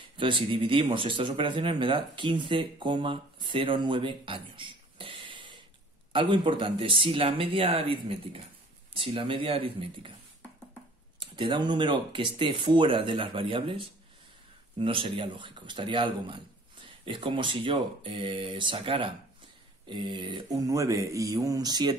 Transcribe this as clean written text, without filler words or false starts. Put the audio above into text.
Entonces, si dividimos estas operaciones, me da 15,09 años. Algo importante, si la media aritmética te da un número que esté fuera de las variables, no sería lógico, estaría algo mal. Es como si yo sacara un 9 y un 7.